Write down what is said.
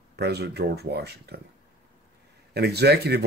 President George Washington. An executive